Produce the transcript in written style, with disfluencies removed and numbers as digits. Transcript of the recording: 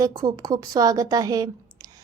खूप खूप स्वागत आहे.